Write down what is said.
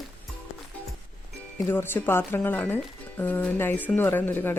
ഇത് കുറച്ച് പാത്രങ്ങളാണ്. നൈസ് എന്ന് പറയുന്നൊരു കട.